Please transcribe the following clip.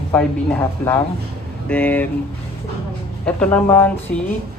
5.5 lang. Then, ito naman si